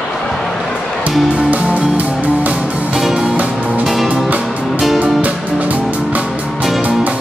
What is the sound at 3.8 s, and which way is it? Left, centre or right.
Music, centre.